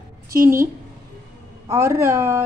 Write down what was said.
चीनी और।